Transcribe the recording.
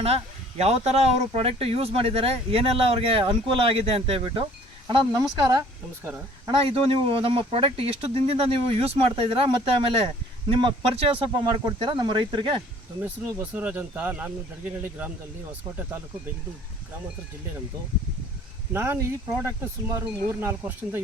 ಅಣ್ಣ ಯಾವ ಥರ ಅವರು ಪ್ರಾಡಕ್ಟ್ ಯೂಸ್ ಮಾಡಿದ್ದಾರೆ, ಏನೆಲ್ಲ ಅವ್ರಿಗೆ ಅನುಕೂಲ ಆಗಿದೆ ಅಂತ ಹೇಳ್ಬಿಟ್ಟು. ಅಣ್ಣ, ನಮಸ್ಕಾರ. ನಮಸ್ಕಾರ. ಅಣ್ಣ, ಇದು ನೀವು ನಮ್ಮ ಪ್ರಾಡಕ್ಟ್ ಎಷ್ಟು ದಿನದಿಂದ ನೀವು ಯೂಸ್ ಮಾಡ್ತಾ ಇದ್ದೀರಾ ಮತ್ತು ಆಮೇಲೆ ನಿಮ್ಮ ಪರಿಚಯ ಸ್ವಲ್ಪ ಮಾಡಿಕೊಡ್ತೀರಾ ನಮ್ಮ ರೈತರಿಗೆ? ನಮ್ಮ ಹೆಸರು ಬಸವರಾಜ್ ಅಂತ. ನಾನು ಜಡಗಿನಹಳ್ಳಿ ಗ್ರಾಮದಲ್ಲಿ, ಹೊಸಕೋಟೆ ತಾಲೂಕು, ಬೆಂಗಳೂರು ಗ್ರಾಮಾಂತರ ಜಿಲ್ಲೆ ನಮ್ಮದು. ನಾನು ಈ ಪ್ರಾಡಕ್ಟ್ ಸುಮಾರು 3-4 ವರ್ಷದಿಂದ.